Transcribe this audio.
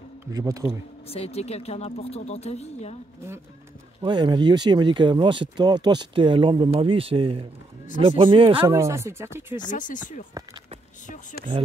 J'ai pas trouvé. Ça a été quelqu'un d'important dans ta vie, hein. Ouais, elle m'a dit aussi, elle m'a dit que moi, c'est toi, c'était l'homme de ma vie, c'est le Ça, c'est Ah oui, premier, ça m'a. ça c'est une certitude. Ça, c'est sûr. Sûr, sûr, sûr.